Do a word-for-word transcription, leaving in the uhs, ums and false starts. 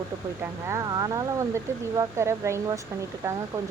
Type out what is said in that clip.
போட்டு போயிட்டாங்க. ஆனாலும் வந்துட்டு திவாகரை பிரெயின் வாஷ் பண்ணிட்டு இருக்காங்க. கொஞ்சம்.